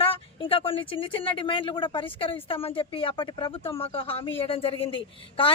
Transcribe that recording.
ఇంకా కొన్ని చిన్న చిన్న డిమాండ్లు కూడా పరిష్కరిస్తామని చెప్పి అప్పటి ప్రభుత్వం మాకు హామీ ఇవ్వడం జరిగింది.